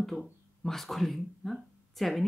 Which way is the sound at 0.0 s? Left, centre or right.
Centre.